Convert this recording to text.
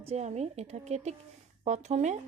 যে আমি এটাকে ঠিক প্রথমে।